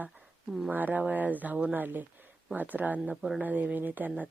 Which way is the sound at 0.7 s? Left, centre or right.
Right.